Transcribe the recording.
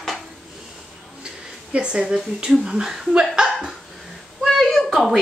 Yes, I love you too, Mama. Where are you going?